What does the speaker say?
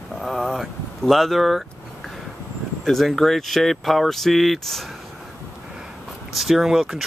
Leather is in great shape, power seats, steering wheel control.